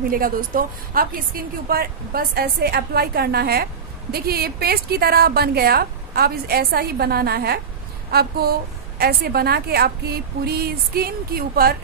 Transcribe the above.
मिलेगा दोस्तों। आपकी स्किन के ऊपर बस ऐसे अप्लाई करना है। देखिए ये पेस्ट की तरह बन गया। आप इस ऐसा ही बनाना है आपको, ऐसे बना के आपकी पूरी स्किन के ऊपर।